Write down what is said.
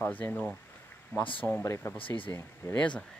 Fazendo uma sombra aí pra vocês verem, beleza?